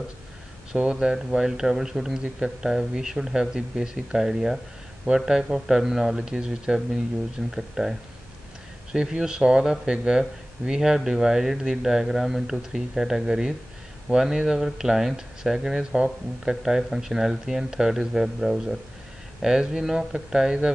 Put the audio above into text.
So that while troubleshooting the Cacti, we should have the basic idea what type of terminologies which have been used in Cacti. So if you saw the figure, we have divided the diagram into three categories. One is our client, second is how Cacti functionality, and third is web browser. As we know, Cacti is a